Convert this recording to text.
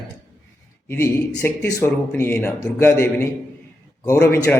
ఇది శక్తి స్వరూపిణి అయిన దుర్గాదేవిని గౌరవించడానికి.